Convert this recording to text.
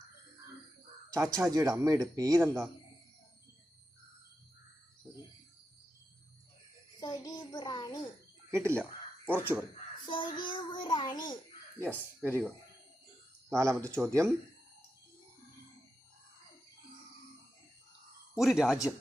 ചാച്ചാജിയുടെ അമ്മയുടെ പേരെന്താ? സ്വരൂപ് റാണി. കേട്ടില്ല, കുറച്ച് പറയും. Swarup Rani. Yes, very good. നാലാമത്തെ ചോദ്യം, ഒരു രാജ്യം.